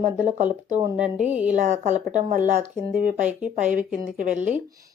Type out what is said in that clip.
మధ్యలో కలుపుతూ ఉండండి. ఇలా కలపటం వల్ల కిందివి పైకి, పైవి కిందికి వెళ్ళి.